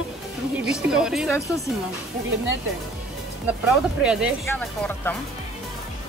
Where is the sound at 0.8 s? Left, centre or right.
Centre.